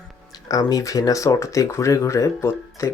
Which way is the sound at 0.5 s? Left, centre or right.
Left.